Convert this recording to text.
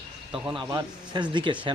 তখন আবার শেষ দিকে।